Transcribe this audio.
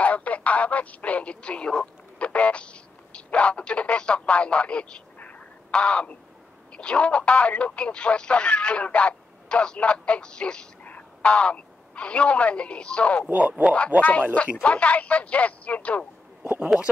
I have explained it to you to the best of my knowledge. You are looking for something that does not exist humanly. So what am I looking for? What I suggest you do. What